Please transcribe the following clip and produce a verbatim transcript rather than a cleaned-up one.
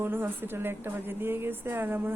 বোন হসপিটালে একটা বাজে নিয়ে গেছে, আর আমার।